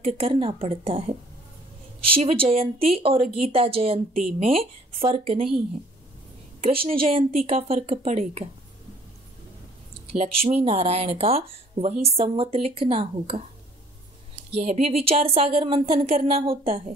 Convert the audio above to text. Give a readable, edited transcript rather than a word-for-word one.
करना पड़ता है। शिव जयंती और गीता जयंती में फर्क नहीं है, कृष्ण जयंती का फर्क पड़ेगा। लक्ष्मी नारायण का वही संवत लिखना होगा। यह भी विचार सागर मंथन करना होता है।